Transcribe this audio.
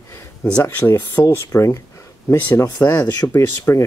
There's actually a full spring missing off there. There should be a spring